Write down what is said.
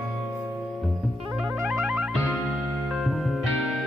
(no speech)